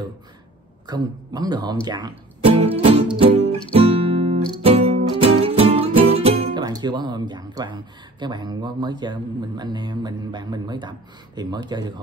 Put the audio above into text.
Không bấm được hợp âm chặn. Các bạn chưa bấm hợp âm chặn, các bạn mới chơi, mình anh em mình bạn mình mới tập thì mới chơi được.